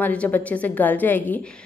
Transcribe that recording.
हमारी जब अच्छे से गल जाएगी।